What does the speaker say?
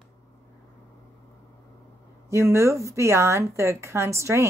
You move beyond the constraints.